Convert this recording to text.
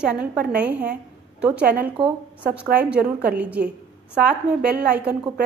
Channel पर नए हैं तो चैनल को सब्सक्राइब जरूर कर लीजिए, साथ में बेल आइकन को प्रेस।